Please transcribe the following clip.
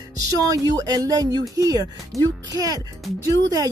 showing you and letting you hear. You can't do that.